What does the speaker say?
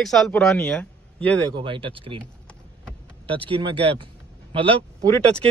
एक साल पुरानी है। ये देखो भाई टच स्क्रीन में गैप, मतलब पूरी टच स्क्रीन।